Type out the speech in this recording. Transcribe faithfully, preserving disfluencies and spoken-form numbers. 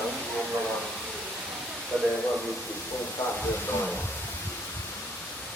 ำรวมระวัง แสดงว่ามีจิตฟุ้งซ่านเลื่อนลอย